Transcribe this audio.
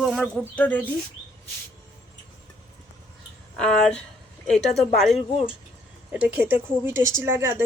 আমার গুড়টা রেডি। আর এটা তো বাড়ির গুড়, এটা খেতে খুবই টেস্টি লাগে। আর